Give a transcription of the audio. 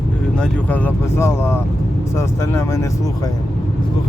Надюха записала, а все остальне ми не слухаємо. Слухаємо.